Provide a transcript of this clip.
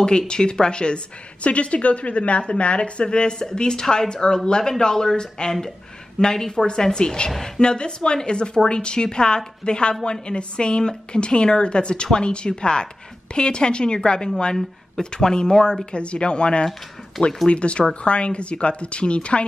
Colgate toothbrushes. So just to go through the mathematics of this, these Tides are $11.94 each. Now this one is a 42 pack. They have one in the same container that's a 22 pack. Pay attention, you're grabbing one with 20 more because you don't want to like leave the store crying because you got the teeny tiny.